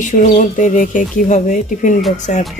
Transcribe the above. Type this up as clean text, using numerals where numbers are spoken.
টিস্যুর মধ্যে রেখে কিভাবে টিফিন বক্সে আটকে।